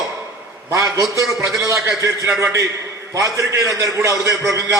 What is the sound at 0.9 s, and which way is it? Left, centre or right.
A man's voice, right.